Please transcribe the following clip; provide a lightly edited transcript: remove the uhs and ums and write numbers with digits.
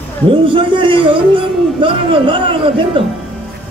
윤석열이 없는 나라가 나라가 된다.